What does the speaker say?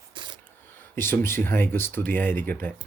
ഈശോമിശിഹായ്ക്ക് സ്തുതിയായിരിക്കട്ടെ.